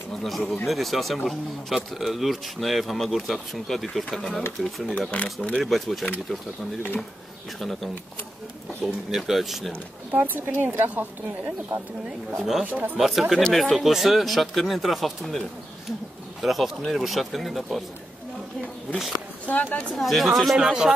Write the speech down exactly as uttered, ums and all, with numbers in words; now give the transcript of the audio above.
Հանձնաժողովներ, ես ասեմ, որ շատ լուրջ նաև համագործակցություն կա դիտորդական առաքելություն իրականացնողների, բայց ոչ այն դիտորդականների, որոնք իշխանական կողմի ներկայացուցիչներն են։ Բարձր կլինի ընտրախախտումները, նկատի ունեք։ Հիմա բարձր կլինի մեր տոկոսը, շատ կլինի ընտրախախտումները։ Ընտրախախտումները որ շատ կլինեն, դա պարզ է։ Ուրիշ։ Շնորհակալություն։ Ձեզնից էլ շնորհակալ։